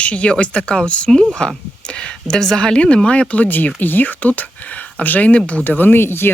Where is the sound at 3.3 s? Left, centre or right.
Left.